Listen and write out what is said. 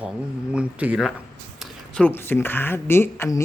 ของเมืองจีนละ สรุปสินค้านี้อันนี้